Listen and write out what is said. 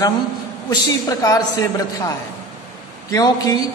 उसी प्रकार से वृथा है, क्योंकि।